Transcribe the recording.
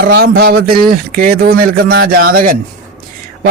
ആറാം ഭാവത്തിൽ കേതു നിൽക്കുന്ന ജാതകൻ.